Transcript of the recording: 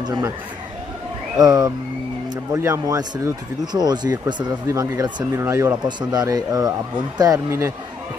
Germain. Vogliamo essere tutti fiduciosi che questa trattativa, anche grazie a Mino Raiola, possa andare a buon termine.